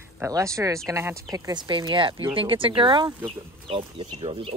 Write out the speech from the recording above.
But Lester is going to have to pick this baby up. You think it's a girl? Oh, it's a girl.